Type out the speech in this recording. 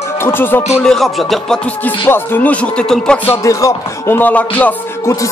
Trop de choses intolérables, j'adhère pas à tout ce qui se passe. De nos jours, t'étonnes pas que ça dérape. On a la classe, quand il